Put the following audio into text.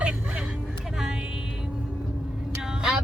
Can I?